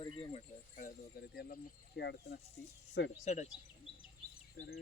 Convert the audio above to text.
वर्गीय म्हटलं हळद वगैरे, त्याला मुख्य अडचण असते सड. सडाची. तर.